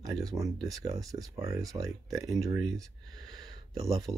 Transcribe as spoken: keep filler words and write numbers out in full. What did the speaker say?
I just want to discuss as far as like the injuries, the level.